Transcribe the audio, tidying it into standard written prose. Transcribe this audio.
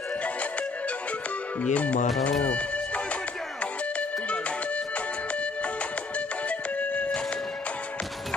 ये मारो।